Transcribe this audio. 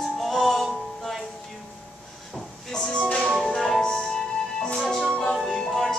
Tall like you. This is very nice. Such a lovely party.